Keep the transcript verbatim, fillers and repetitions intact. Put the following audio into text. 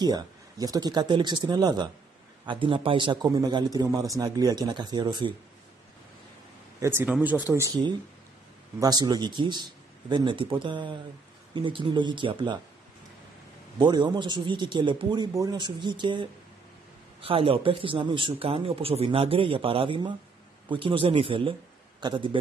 Γι' αυτό και κατέληξε στην Ελλάδα, αντί να πάει σε ακόμη μεγαλύτερη ομάδα στην Αγγλία και να καθιερωθεί. Έτσι, νομίζω αυτό ισχύει, βάσει λογικής, δεν είναι τίποτα, είναι κοινή λογική απλά. Μπορεί όμως να σου βγει και κελεπούρι, μπορεί να σου βγει και χάλια ο παίχτης να μην σου κάνει, όπως ο Βινάγκρε για παράδειγμα, που εκείνος δεν ήθελε, κατά την